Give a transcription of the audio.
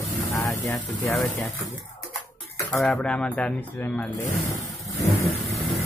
આ જ્યાં સુધી આવે ત્યાં સુધી. હવે આપણે આમાં ધારની સિલાઈ મારી લઈએ.